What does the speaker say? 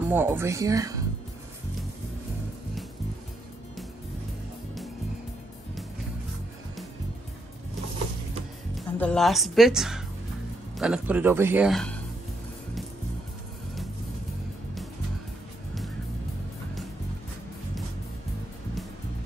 More over here. And the last bit, I'm gonna put it over here.